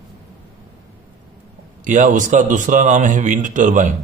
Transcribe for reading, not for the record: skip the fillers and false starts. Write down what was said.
या उसका दूसरा नाम है विंड टरबाइन।